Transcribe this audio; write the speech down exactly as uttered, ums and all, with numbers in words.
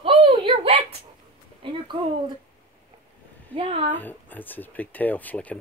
Oh, you're wet! And you're cold. Yeah. Yeah, that's his big tail flicking.